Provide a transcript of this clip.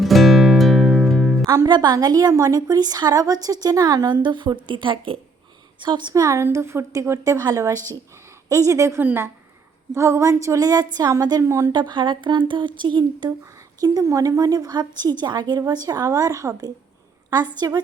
আমরা বাঙালিরা মনে করি সারা বছর যেন আনন্দ ফুর্তি থাকে, সবসময় আনন্দ ফুর্তি করতে ভালোবাসি। এই যে দেখুন না, ভগবান চলে যাচ্ছে, আমাদের মনটা ভারাক্রান্ত হচ্ছে, কিন্তু মনে মনে ভাবছি যে আগের বছর আবার হবে, আসছে।